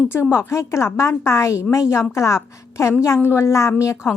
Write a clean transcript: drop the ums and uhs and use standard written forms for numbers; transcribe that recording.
จึงบอกให้กลับบ้านไปไม่ยอมกลับ แถมยังลวนลามเมียของ